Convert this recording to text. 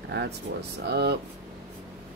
That's what's up.